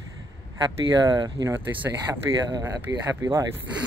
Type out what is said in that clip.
Happy, you know what they say, happy, happy, happy life.